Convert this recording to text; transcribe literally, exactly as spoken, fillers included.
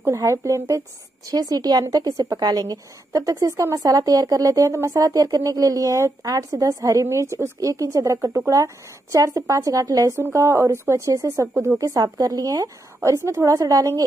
बिल्कुल high flame पे छह सीटी आने तक इसे पका लेंगे। तब तक से इसका मसाला तैयार कर लेते हैं। तो मसाला तैयार करने के लिए लिए है आठ से दस हरी मिर्च, उस एक इंच अदरक का टुकड़ा, चार से पांच गांठ लहसुन का, और इसको अच्छे से सबको धो के साफ कर लिए हैं। और इसमें थोड़ा सा डालेंगे।